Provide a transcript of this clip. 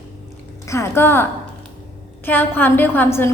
ค่ะก็ แค่ความดื้อความซน